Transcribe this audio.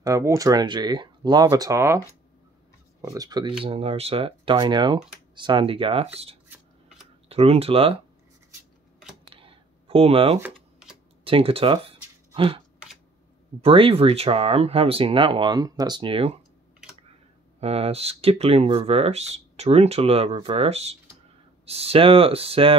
Water Energy, Larvitar. Well, let's put these in another set. Dino, Sandygast, Tarountula, Pawmo, Tinkatuff, Bravery Charm, haven't seen that one, that's new. Skiploom Reverse, Tarountula Reverse, Ceruledge.